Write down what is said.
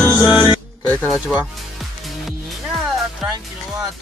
¿Qué esta noche va? Y nada, tranquilo, va.